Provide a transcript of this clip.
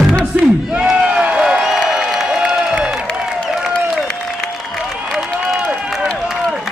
Merci.